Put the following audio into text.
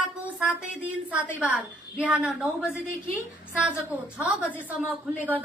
सातै दिन सातै बार बिहान 9 बजेदेखि साँझको 6 बजेसम्म खुल्ने गर्दछ।